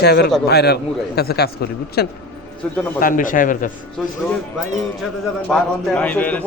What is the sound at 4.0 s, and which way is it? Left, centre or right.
Speech, centre.